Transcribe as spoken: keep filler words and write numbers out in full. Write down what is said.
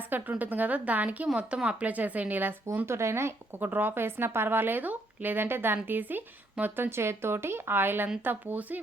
కట్టు ఉంటుంది కదా, దానికి మొత్తం అప్లై చేసేయండి. ఇలా స్పూన్ తోటైనా ఒక డ్రాప్ వేసినా పర్వాలేదు, లేదంటే దాన్ని తీసి మొత్తం చేతితోటి ఆయిల్ అంతా పూసి.